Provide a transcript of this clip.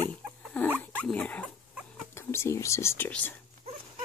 Come here. Come see your sisters.